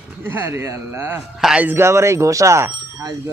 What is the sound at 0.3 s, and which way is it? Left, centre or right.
A man's voice, right.